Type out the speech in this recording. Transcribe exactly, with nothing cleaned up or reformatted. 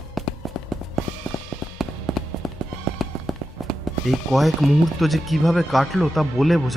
এই কয়েক মুহূর্ত যে কিভাবে কাটলো তা বলে বোঝা।